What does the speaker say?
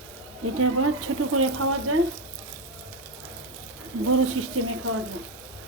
এটা আবার ছোট করে খাওয়া যায়, বড় সিস্টেমে খাওয়া যায়।